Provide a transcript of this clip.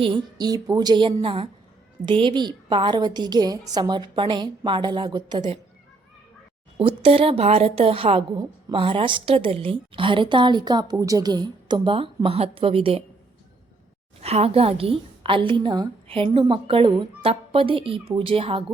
ಈ ಪೂಜೆಯನ್ನು ದೇವಿ ಪಾರ್ವತಿಗೆ ಸಮರ್ಪಣೆ ಮಾಡಲಾಗುತ್ತದೆ. ಉತ್ತರ ಭಾರತ ಹಾಗೂ ಮಹಾರಾಷ್ಟ್ರದಲ್ಲಿ ಹರತಾಳಿಕಾ ಪೂಜೆಗೆ ತುಂಬ ಮಹತ್ವವಿದೆ. ಹಾಗಾಗಿ ಅಲ್ಲಿನ ಹೆಣ್ಣು ಮಕ್ಕಳು ತಪ್ಪದೆ ಈ ಪೂಜೆ ಹಾಗೂ.